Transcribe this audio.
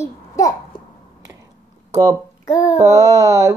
Good boy.